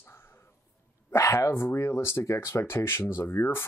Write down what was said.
Have realistic expectations of your